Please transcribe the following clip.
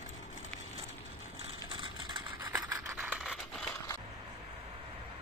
(no speech)